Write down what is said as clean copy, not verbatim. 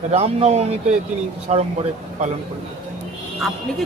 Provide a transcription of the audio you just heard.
রামনবমীতে তিনি সাড়ম্বরে পালন করেছেন। আপনি কি?